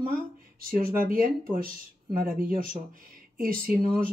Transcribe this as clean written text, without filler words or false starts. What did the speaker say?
Si os va bien, pues maravilloso. Y si no os